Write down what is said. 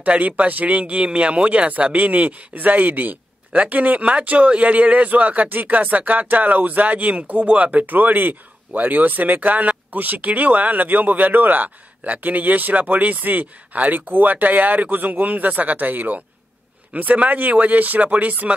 Atalipa shilingi 170 zaidi. Lakini macho yalielezwa katika sakata la uuzaji mkubwa wa petroli waliosemekana kushikiliwa na vyombo vya dola, lakini jeshi la polisi halikuwa tayari kuzungumza sakata hilo. Msemaji wa jeshi la polisi.